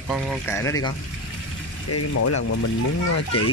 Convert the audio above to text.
Con kệ nó đi con. Cái mỗi lần mà mình muốn chỉ.